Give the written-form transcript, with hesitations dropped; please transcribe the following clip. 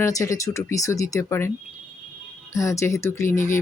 আপনারা চাইলে ছোটো পিসও দিতে পারেন, যেহেতু ক্লিনিকে।